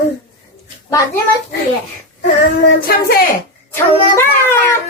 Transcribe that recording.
마지막 기회. 참새. 정답!